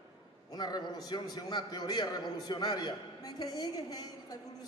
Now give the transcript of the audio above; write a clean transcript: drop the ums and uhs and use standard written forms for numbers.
Una revolución sin una teoría revolucionaria. Man kan ikke have en revolution.